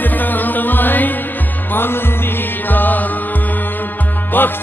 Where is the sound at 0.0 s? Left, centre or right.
Left.